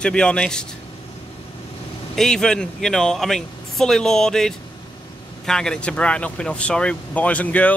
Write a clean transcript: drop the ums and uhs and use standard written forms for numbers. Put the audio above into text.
To be honest. Even, you know, I mean, fully loaded. Can't get it to brighten up enough, sorry, boys and girls.